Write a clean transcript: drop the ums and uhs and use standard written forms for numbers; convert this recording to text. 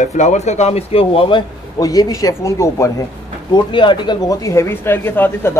Flowers का काम इसके हुआ हुआ है और ये भी शेफून के ऊपर है। टोटली आर्टिकल बहुत ही हैवी स्टाइल के साथ। इसका।